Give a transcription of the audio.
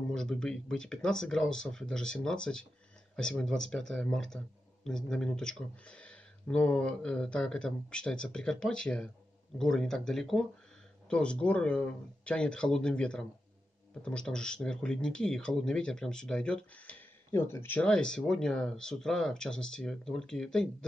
Может быть и 15 градусов, и даже 17, а сегодня 25 марта, на минуточку. Но так как это считается Прикарпатье, горы не так далеко, то с гор тянет холодным ветром, потому что там же наверху ледники, и холодный ветер прямо сюда идет. И вот вчера и сегодня с утра, в частности, довольно-таки, да.